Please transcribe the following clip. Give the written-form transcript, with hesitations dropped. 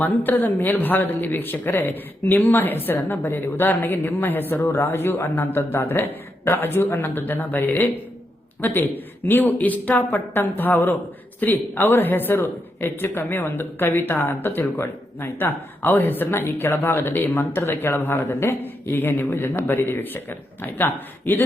ಮಂತ್ರದ ಮೇಲ್ಭಾಗದಲ್ಲಿ ವೀಕ್ಷಕರೇ ನಿಮ್ಮ ಹೆಸರನ್ನ ಬರೆಯಿರಿ. ಉದಾಹರಣೆಗೆ ನಿಮ್ಮ ಹೆಸರು ರಾಜು ಅನ್ನಂಥದ್ದಾದ್ರೆ ರಾಜು ಅನ್ನಂಥದ್ದನ್ನ ಬರೆಯಿರಿ. ಮತ್ತೆ ನೀವು ಇಷ್ಟಪಟ್ಟಂತಹವರು ಸ್ತ್ರೀ, ಅವರ ಹೆಸರು ಹೆಚ್ಚು ಕಮ್ಮಿ ಒಂದು ಕವಿತಾ ಅಂತ ತಿಳ್ಕೊಳ್ಳಿ, ಆಯ್ತಾ? ಅವ್ರ ಹೆಸರನ್ನ ಈ ಕೆಳಭಾಗದಲ್ಲಿ, ಮಂತ್ರದ ಕೆಳಭಾಗದಲ್ಲಿ ಹೀಗೆ ನೀವು ಇದನ್ನ ಬರೀರಿ ವೀಕ್ಷಕರು, ಆಯ್ತಾ? ಇದು.